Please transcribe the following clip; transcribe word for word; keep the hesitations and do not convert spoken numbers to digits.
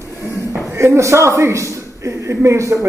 In the southeast, it, it means that we're